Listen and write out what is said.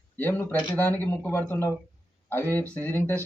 ఏం నువ్వు ప్రతిదానికి ముక్కు పడుతున్నావు? అవి సిజరింగ్ టెస్ట్.